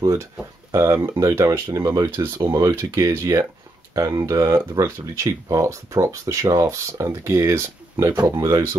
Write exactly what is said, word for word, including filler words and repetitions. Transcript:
Wood, um, no damage to any of my motors or my motor gears yet, and uh, the relatively cheaper parts, the props, the shafts and the gears, no problem with those.